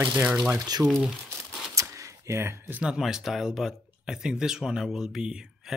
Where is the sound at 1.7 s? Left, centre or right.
Right.